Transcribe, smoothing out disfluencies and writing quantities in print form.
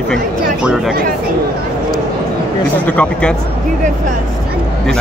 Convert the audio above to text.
For your deck. This is the copycat. You go first. This